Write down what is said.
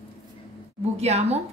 Buchiamo.